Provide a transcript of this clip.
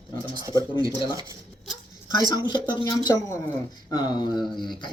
तर आता मस्त कट करून घेतो त्याला. काय सांगू शकता तुम्ही आमच्या काय?